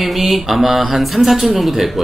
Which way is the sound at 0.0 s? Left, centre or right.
Centre.